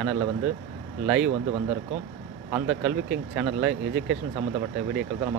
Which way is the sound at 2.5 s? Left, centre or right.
Centre.